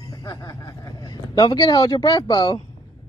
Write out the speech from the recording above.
Don't forget to hold your breath, Bo.